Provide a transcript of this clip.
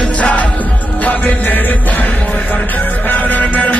The top. I've been let it.